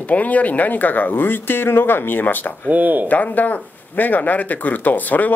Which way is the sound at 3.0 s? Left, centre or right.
Left.